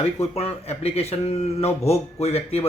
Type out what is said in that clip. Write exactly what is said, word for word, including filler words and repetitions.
આવી કોઈ પણ એપ્લિકેશનનો ભોગ કોઈ વ્યક્તિએ.